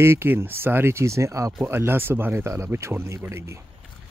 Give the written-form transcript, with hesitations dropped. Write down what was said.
लेकिन सारी चीज़ें आपको अल्लाह सुब्हानहू तआला पे छोड़नी पड़ेगी।